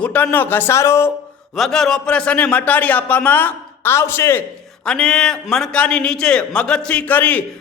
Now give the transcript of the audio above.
ઘૂંટણનો ઘસારો વગર ઓપરેશને મટાડી આપવામાં આવશે અને મણકાની નીચે મગજથી કરી.